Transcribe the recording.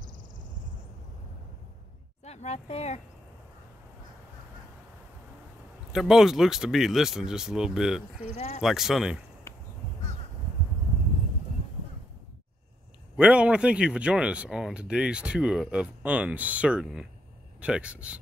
Something right there. That boat looks to be listing just a little bit. You see that? Like Sunny. Well, I want to thank you for joining us on today's tour of Uncertain, Texas.